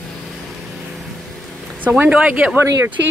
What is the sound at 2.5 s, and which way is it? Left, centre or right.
Speech, right.